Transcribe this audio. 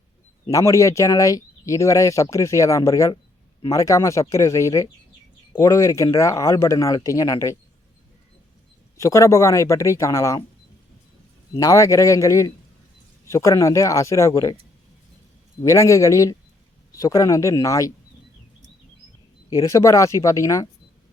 நம்முடைய சேனலை இதுவரை சப்ஸ்கிரைப் செய்யாத அன்பர்கள் மறக்காமல் சப்ஸ்கிரைப் செய்து கூடவே இருக்கின்ற ஆல் பட்டன் அழுத்திங்க. நன்றி. சுக்கிர பகவானை பற்றி காணலாம். நவ கிரகங்களில் சுக்கிரன் அசுரகுரு. விலங்குகளில் சுக்கிரன் நாய். ரிஷப ராசி பார்த்திங்கன்னா.